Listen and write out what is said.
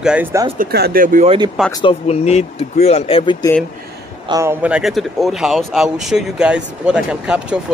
Guys, that's the car there. We already packed stuff we need, the grill and everything. When I get to the old house, I will show you guys what I can capture for.